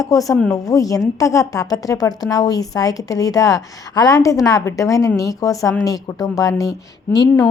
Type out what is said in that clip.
కోసం నువ్వు ఎంతగా తాపత్రయపడుతున్నావో ఈ సాయికి తెలియదా? అలాంటిది నా బిడ్డమైన నీ కోసం నీ కుటుంబాన్ని, నిన్ను.